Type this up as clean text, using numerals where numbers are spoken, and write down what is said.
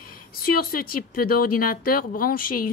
Sur ce type d'ordinateur, branchez une